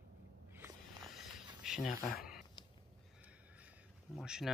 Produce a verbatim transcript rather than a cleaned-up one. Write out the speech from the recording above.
Shunaqa. Mashina.